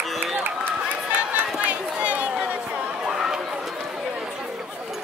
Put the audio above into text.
蓝色范围是。